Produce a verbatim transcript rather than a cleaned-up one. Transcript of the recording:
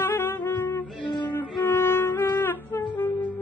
(no speech)